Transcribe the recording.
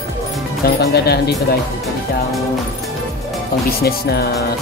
So, ang kagandahan dito guys, pwede siyang pang business na.